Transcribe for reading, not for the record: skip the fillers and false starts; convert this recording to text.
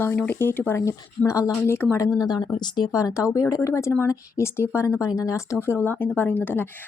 അള്ളാഹുവിനോട് ഏറ്റുപറഞ്ഞ് നമ്മൾ അള്ളാഹുവിലേക്ക് മടങ്ങുന്നതാണ് ഒരു ഇസ്തിഗ്ഫാർ. തൗബയുടെ ഒരു വചനമാണ് ഇസ്തിഗ്ഫാർ എന്ന് പറയുന്നത്, അസ്തഗ്ഫിറുല്ലാഹ് എന്ന് പറയുന്നത് അല്ലേ.